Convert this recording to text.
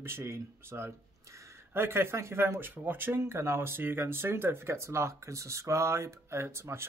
Machine. So, okay, thank you very much for watching, and I will see you again soon. Don't forget to like and subscribe to my channel.